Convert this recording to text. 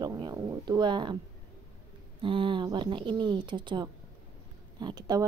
Roknya ungu tua. Nah, warna ini cocok. Nah, kita